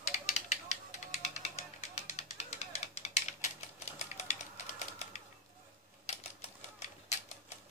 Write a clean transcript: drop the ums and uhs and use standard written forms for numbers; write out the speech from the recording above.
(no speech)